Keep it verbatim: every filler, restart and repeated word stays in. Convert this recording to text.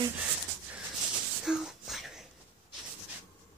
No, my room.